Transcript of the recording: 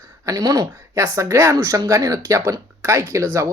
आणि म्हणून या सगळ्या अनुषंगाने नक्की आपण काय केलं जावं?